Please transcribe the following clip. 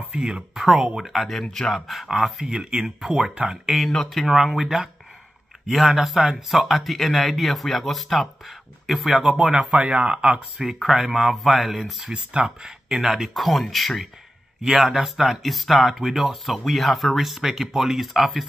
Feel proud of dem job and feel important. Ain't nothing wrong with that. Yuh understand? So at di end a di day, if wi a go stop, if wi a go bun a fire and ask fi crime and violence fi stop inna di country, yuh understand? It start wid us. So wi haffi respect di police officer.